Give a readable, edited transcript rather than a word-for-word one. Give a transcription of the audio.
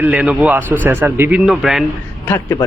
Lenovo, Asus, এসার বিভিন্ন brand থাকতে পারে।